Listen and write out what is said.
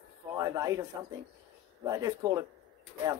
5'8" or something. Well, just call it our